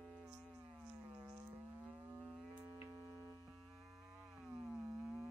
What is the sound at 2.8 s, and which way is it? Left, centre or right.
Tick-tock, right.